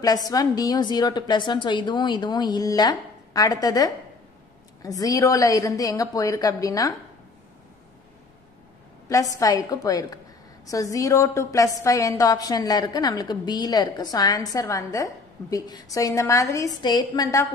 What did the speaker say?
+1, டியும் 0 to +1. So இதுவும் இதுவும் இல்லை. அடுத்தது 0ல இருந்து எங்கே போயிருக்கு அப்படின்னா +5க்கு போயிருக்கு. So 0 to +5 எந்த ஆப்ஷனில் இருக்குது? நம்மளுக்கு பியில் இருக்குது. ஸோ ஆன்சர் வந்து பி. ஸோ இந்த மாதிரி ஸ்டேட்மெண்ட்டாக.